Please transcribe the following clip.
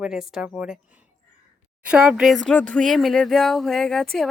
ড্রেসটা পরে। সব ড্রেসগুলো ধুয়ে মেলে দেওয়া হয়ে গেছে। এবার।